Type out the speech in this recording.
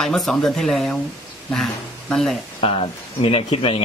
เมื่อ2 เดือนที่แล้วนะนั่นแหละ มีแนวคิดมายังไง